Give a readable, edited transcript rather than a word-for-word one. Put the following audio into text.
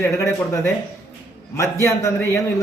ಎಡಗಡೆ ಕೊಡ್ತದೆ. ಮಧ್ಯ ಅಂತಂದ್ರೆ ಏನು ಇಲ್ಲ.